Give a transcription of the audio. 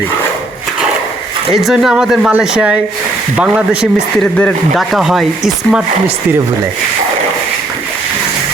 এই জন্য আমাদের মালয়েশিয়ায় বাংলাদেশি মিস্ত্রিদের ডাকা হয় স্মার্ট মিস্ত্রি বলে।